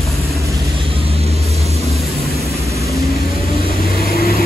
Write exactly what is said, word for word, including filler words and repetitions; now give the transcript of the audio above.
(no speech)